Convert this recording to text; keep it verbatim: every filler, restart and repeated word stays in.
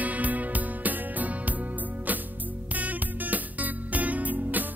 (no speech)